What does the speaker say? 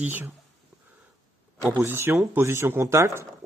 En position, position contact.